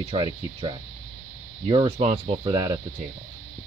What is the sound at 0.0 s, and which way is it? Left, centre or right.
Speech, centre.